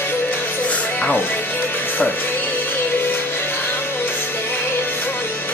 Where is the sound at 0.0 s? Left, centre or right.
Left.